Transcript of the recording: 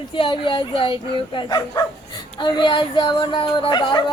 আমি আর যাইনি ও কাজে, আমি আর যাবো না। ওরা বারবার।